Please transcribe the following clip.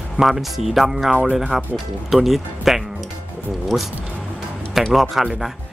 มาเป็นสีดำเงาเลยนะครับโอ้โหตัวนี้แต่งโอ้โห แต่งรอบคันเลยนะ